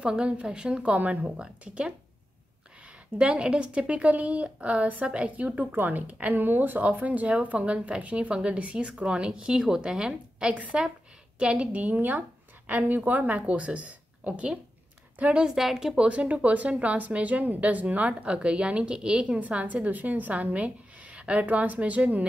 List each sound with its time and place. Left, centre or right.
0.0 s a woman's voice: right
0.9 s a woman's voice: right
1.3 s a woman's voice: centre
3.2 s a woman's voice: right
15.5 s speech: centre
16.1 s a woman's voice: right
19.4 s a woman's voice: right